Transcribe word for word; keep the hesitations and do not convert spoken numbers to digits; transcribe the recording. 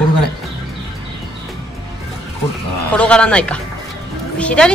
転がれ。転がらないか。左。